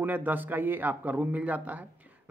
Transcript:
9.75 का ये आपका रूम मिल जाता है।